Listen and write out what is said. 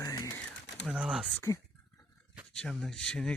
Wynalazki. Ciemnych dzisiaj nie.